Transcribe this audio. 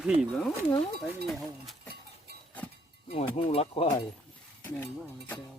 ถีบแล้ว ไปไม่ใช่ห้อง หน่วยหูรักควาย แม่นว่าแซว